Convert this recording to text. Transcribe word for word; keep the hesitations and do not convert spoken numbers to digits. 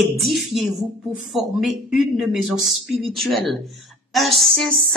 Édifiez-vous pour former une maison spirituelle, un saint.